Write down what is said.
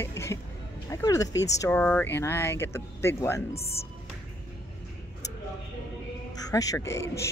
I go to the feed store and I get the big ones. Pressure gauge.